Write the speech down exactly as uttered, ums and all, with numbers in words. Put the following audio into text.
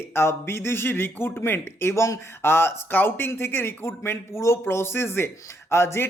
বিদেশি রিক্রুটমেন্ট এবং স্কাউটিং থেকে রিক্রুটমেন্ট পুরো প্রসেসে যে।